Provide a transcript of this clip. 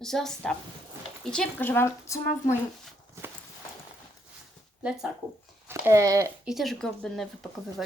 Zostaw. I dzisiaj pokażę Wam, co mam w moim plecaku. I też go będę wypakowywać.